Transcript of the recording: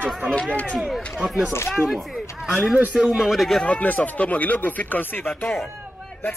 Of fallopian tube, hotness of stomach. And you know say woman wey dey get hotness of stomach, you no go fit conceive at all.